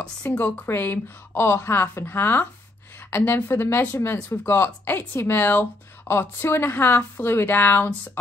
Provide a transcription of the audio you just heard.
Single cream or half and half. And then for the measurements, we've got 80 ml or 2.5 fluid ounce.